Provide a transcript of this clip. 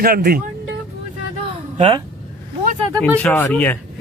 ठंड थी? बहुत ज्यादा। हाँ? बहुत ज्यादा। इंशा आ रही है।